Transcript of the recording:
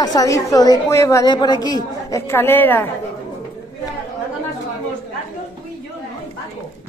Pasadizo de cueva de por aquí, escalera.